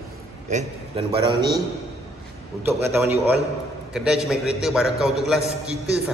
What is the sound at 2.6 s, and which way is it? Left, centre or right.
A man's voice, centre.